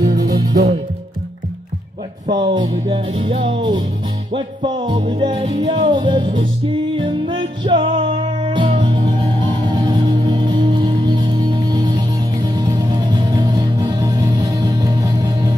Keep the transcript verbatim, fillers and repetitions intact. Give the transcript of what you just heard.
Whack for the daddy-o, whack for the daddy-o, there's whiskey in the jar.